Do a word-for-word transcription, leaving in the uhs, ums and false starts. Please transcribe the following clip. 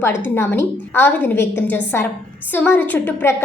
పడుతున్నామని ఆవేదన వ్యక్తం చేశారు. సుమారు చుట్టుప్రక్కల.